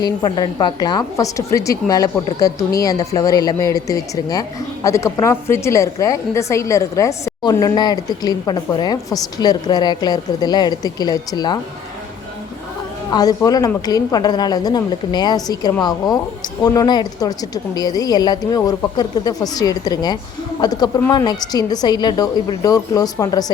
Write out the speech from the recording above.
Clean பண்ணுறேன்னு பார்க்கலாம். First ஃப்ரிட்ஜுக்கு மேலே போட்டிருக்க துணி, அந்த ஃப்ளவர் எல்லாமே எடுத்து வச்சுருங்க. அதுக்கப்புறம் ஃப்ரிட்ஜில் இருக்கிற இந்த சைடில் இருக்கிற ஒன்று ஒன்றா எடுத்து க்ளீன் பண்ண போகிறேன். ஃபஸ்ட்டில் இருக்கிற ரேக்கில் இருக்கிறதெல்லாம் எடுத்து கீழே வச்சிடலாம். அது போல் நம்ம க்ளீன் பண்ணுறதுனால வந்து நம்மளுக்கு நேரம் சீக்கிரமாகும். ஒன்று ஒன்றா எடுத்து தொடச்சிட்டு இருக்க முடியாது. எல்லாத்தையுமே ஒரு பக்கம் இருக்கிறத ஃபஸ்ட்டு எடுத்துருங்க. அதுக்கப்புறமா நெக்ஸ்ட் இந்த சைடில் இப்படி டோர் க்ளோஸ் பண்ணுற.